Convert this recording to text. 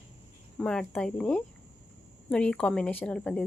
ಮಾಡ್ತಾಯಿದ್ದೀನಿ. ನೋಡಿ, ಈ ಕಾಂಬಿನೇಷನಲ್ಲಿ ಬಂದಿದೆ.